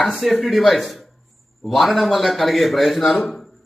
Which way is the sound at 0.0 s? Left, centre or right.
Centre.